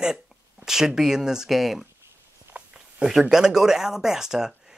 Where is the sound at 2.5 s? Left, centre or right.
Right.